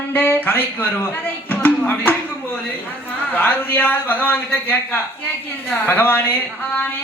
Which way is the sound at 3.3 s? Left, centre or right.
Left.